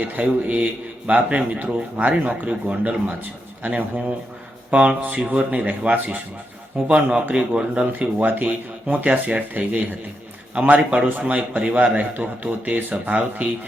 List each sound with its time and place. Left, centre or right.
0.0 s a man's voice: right